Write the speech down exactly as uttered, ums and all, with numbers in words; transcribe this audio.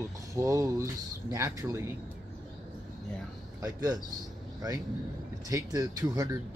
Will close naturally Yeah. like this, right? You take the two hundred.